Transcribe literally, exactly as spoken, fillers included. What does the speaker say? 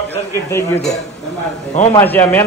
Circuit થઈ ગયું છે. હું માસી આ.